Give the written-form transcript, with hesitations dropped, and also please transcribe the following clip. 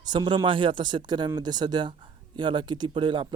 संभ्रम आहे आता शेतकऱ्यांमध्ये सध्या, याला किती पडेल आपलं.